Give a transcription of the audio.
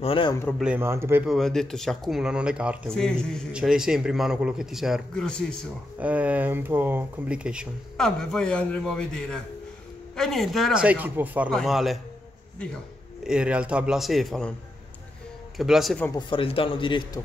Non è un problema, anche perché poi ho detto si accumulano le carte, quindi ce l'hai sempre in mano quello che ti serve. Grossissimo. È un po' complication. Vabbè, poi andremo a vedere. E niente, raga. Sai chi può farlo Vai. Male? Dica. In realtà Blacephalon. Che Blacephalon può fare il danno diretto.